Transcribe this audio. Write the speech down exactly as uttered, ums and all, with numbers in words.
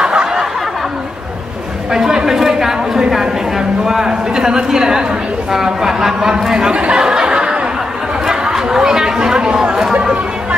ไปช่วยไปช่วยกันไปช่วยกันนะครับเพราะว่า นี่จะทำหน้าที่อะไรนะ กวาดลานวัดให้ครับ